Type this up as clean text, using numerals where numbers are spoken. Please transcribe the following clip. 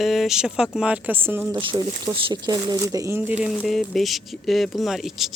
Şafak markasının da şöyle toz şekerleri de indirimli. 5, bunlar 2.